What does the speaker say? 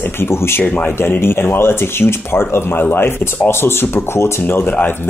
And people who shared my identity. And while that's a huge part of my life, it's also super cool to know that I've